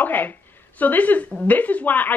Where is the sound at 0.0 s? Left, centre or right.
Left.